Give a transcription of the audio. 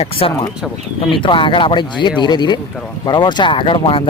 એક્શનમાં. તો મિત્રો, આગળ આપણે જઈએ ધીરે ધીરે, બરાબર છે? આગળ.